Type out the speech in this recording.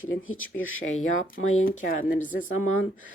Hiçbir şey yapmayın. Kendinize zaman.